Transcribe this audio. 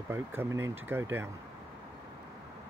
Boat coming in to go down.